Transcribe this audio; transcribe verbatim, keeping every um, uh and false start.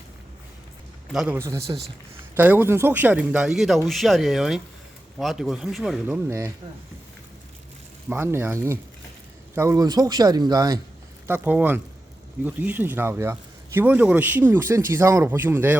나도 벌써 됐어, 됐어. 자, 이것은 속씨알입니다. 이게 다 우씨알이에요. 와, 또 이거 삼십 마리가 넘네. 많네, 양이. 자, 그리고 이건 속씨알입니다. 딱 보면 이것도 이 센티미터 나와버려. 기본적으로 십육 센티미터 이상으로 보시면 돼요.